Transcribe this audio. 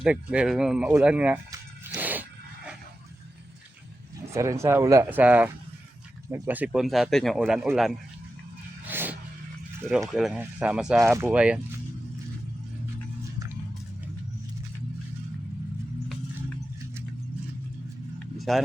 Dahil maulan nga. Isa rin sa nagpasipon sa atin yung ulan-ulan. Pero okay lang yan. Sama sa buhay yan. Sana.